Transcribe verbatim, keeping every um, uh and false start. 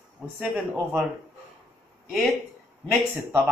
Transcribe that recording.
و seven over eight mixed طبعا.